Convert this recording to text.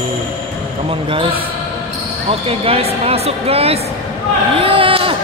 Come on guys. Oke guys, masuk guys. Yeah.